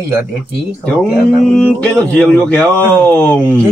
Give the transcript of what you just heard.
Chong ke lo siang yo keong.